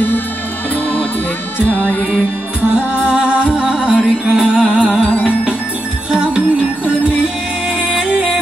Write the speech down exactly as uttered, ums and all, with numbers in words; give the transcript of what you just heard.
โปรดเห็นใจ สา ริกา ค่ำคืนนี้